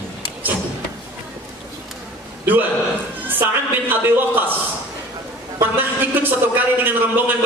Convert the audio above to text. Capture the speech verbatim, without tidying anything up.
Satu. Dua, Sa'ad bin Abi Waqqas pernah ikut satu kali dengan rombongan.